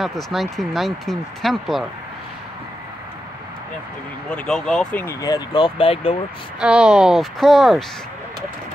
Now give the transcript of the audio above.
Out this 1919 Templar. Yeah, if you want to go golfing, you had a golf bag door. Oh, of course.